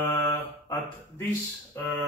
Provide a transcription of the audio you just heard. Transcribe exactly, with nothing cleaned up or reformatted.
Uh, at this uh,